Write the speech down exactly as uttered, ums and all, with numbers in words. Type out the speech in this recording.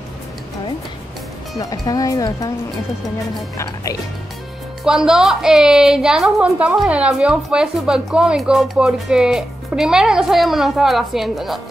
A ver. No, están ahí donde están esos señores ahí. Ay. Cuando eh, ya nos montamos en el avión fue súper cómico porque primero no sabíamos dónde estaba el asiento, ¿no?